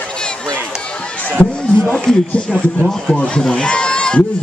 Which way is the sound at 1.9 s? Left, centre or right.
Centre.